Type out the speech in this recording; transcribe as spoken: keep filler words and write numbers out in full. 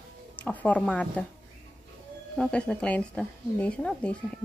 Of formaten. Welke is de kleinste? Deze of deze?